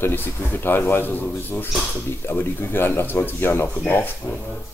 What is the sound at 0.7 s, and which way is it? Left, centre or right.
Speech, left.